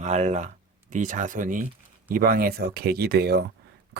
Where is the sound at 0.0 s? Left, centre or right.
Right.